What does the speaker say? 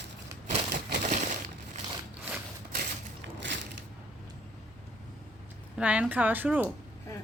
Ryan খাওয়া শুরু?